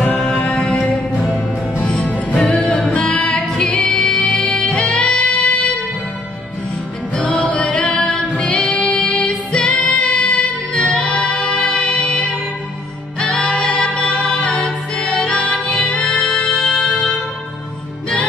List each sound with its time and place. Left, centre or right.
0.0 s music: left
2.0 s music: left
3.4 s music: centre
7.2 s music: left
7.8 s singing: centre
8.9 s music: centre
15.1 s music: centre